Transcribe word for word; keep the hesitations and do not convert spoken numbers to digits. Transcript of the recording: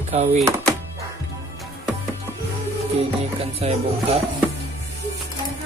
K W. Ini akan saya bongkar.